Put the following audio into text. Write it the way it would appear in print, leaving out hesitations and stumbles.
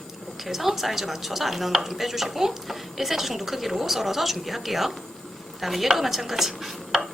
이렇게 해서 사이즈 맞춰서 안 나오는 거 좀 빼주시고 1cm 정도 크기로 썰어서 준비할게요. 그 다음에 얘도 마찬가지.